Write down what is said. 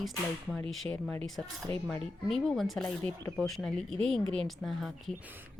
Please like ಮಾಡಿ, share ಮಾಡಿ, subscribe ಮಾಡಿ. ನೀವು ಒಂದು ಸಲ ಇದೇ ಪ್ರಪೋರ್ಷನಲ್ಲಿ ಇದೇ ಇಂಗ್ರೀಡಿಯೆಂಟ್ಸ್ನ ಹಾಕಿ.